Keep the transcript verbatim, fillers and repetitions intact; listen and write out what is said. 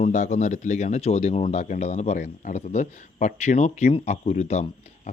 ഉണ്ടാക്കുന്ന തരത്തിലേക്കാണ് ചോദ്യങ്ങൾ ഉണ്ടാക്കേണ്ടതാണ് പറയുന്നത്. അടുത്തത് പക്ഷിണോ കിം അകുരുതം.